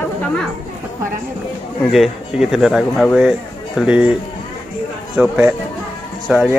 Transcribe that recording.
Sama barangnya. Nggih, iki dulur, aku mau beli cobek. Soalnya.